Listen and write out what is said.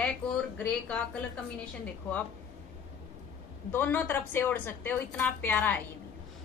Black और grey का colour combination देखो आप, दोनों तरफ से ओढ़ सकते हो, इतना प्यारा है ये भी।